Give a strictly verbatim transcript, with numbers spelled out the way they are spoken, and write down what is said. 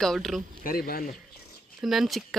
ಗೌಡ್ರು. ಕರಿ ಬಾನು. ನನ್ನ ಚಿಕ್ಕ.